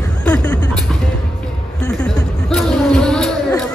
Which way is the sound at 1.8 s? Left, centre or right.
Centre.